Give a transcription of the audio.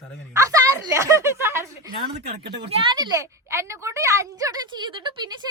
ആ, സാരില്ല, സാരില്ല. ഞാനൊന്ന് കിടക്കട്ടെ കുറച്ച്. ഞാനില്ലേ, എന്നെ കൊണ്ട് 5 വട്ടം ചെയ്തിട്ട് പിന്നെ.